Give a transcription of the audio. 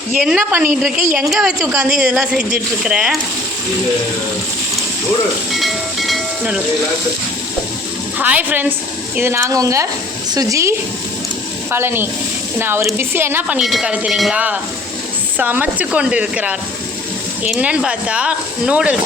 என்ன பண்ணிட்டு இருக்க? எங்கே வச்சு உட்காந்து இதெல்லாம் செஞ்சிட்ருக்கிற? ஹாய் ஃப்ரெண்ட்ஸ், இது நாங்கள் உங்கள் சுஜி பழனி. நான் ஒரு பிஸியாக என்ன பண்ணிட்டு இருக்காரு தெரியுங்களா? சமைச்சு கொண்டு இருக்கிறார். என்னன்னு பார்த்தா நூடுல்ஸ்.